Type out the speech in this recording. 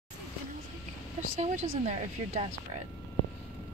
And I was like, there's sandwiches in there if you're desperate.